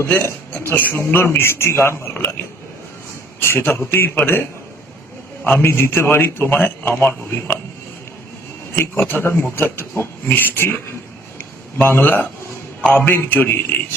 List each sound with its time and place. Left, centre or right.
0.1 s a man's voice: left
5.5 s a man's voice: left
8.7 s a man's voice: left
11.8 s a man's voice: left